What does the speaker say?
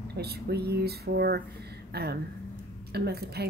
which we use for a monthly payment.